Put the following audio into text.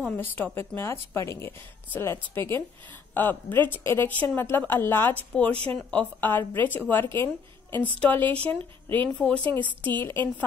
हम इस टॉपिक में आज पढ़ेंगे। So let's begin. Bridge erection मतलब a large portion of our bridge work in installation, reinforcing steel in